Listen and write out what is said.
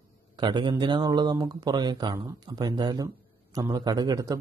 കടുക് എന്തിനാന്നുള്ളത് നമുക്ക് പുറകെ കാണാം. അപ്പോൾ എന്തായാലും നമ്മൾ കടുക് എടുത്ത.